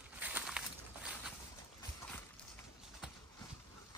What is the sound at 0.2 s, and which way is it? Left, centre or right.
Walk, centre.